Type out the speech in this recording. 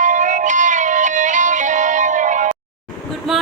Good.